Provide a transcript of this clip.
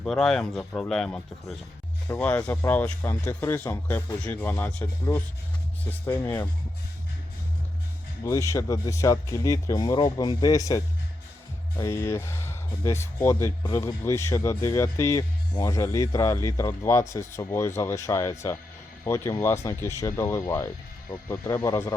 Збираємо, заправляємо антифризом. Триває заправочка антифризом Хепу G12 в системі ближче до десятки літрів. Ми робимо 10 і десь входить ближче до 9, може літра, літра 20 з собою залишається. Потім власники ще доливають. Тобто треба розраховувати.